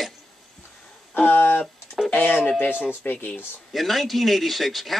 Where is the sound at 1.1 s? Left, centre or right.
Left.